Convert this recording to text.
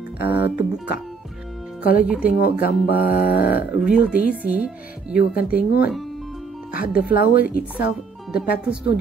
terbuka. Kalau you tengok gambar real daisy, you akan tengok the flower itself, the petals tu.